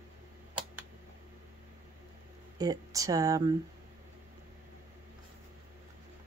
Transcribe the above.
It